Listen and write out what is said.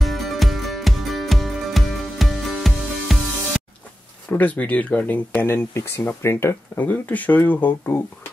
Today's video regarding Canon Pixma printer. I'm going to show you how to